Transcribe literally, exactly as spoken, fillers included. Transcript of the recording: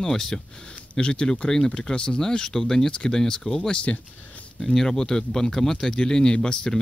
Новостью. Жители Украины прекрасно знают, что в Донецкой и Донецкой области не работают банкоматы, отделения и бас-терминалы.